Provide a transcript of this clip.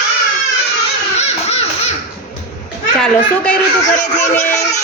ચાલો, શું કર્યું તું ઘરે જઈને?